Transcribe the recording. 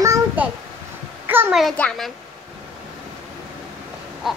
Mountain. ¿Cómo lo llaman?